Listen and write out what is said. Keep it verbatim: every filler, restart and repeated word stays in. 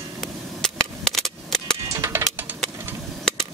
(no speech)